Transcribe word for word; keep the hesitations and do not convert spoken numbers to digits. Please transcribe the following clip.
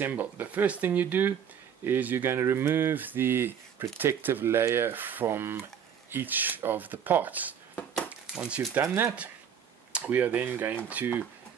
The first thing you do is you're going to remove the protective layer from each of the parts. Once you've done that, we are then going to